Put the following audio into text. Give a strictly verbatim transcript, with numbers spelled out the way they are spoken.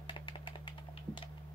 (no speech)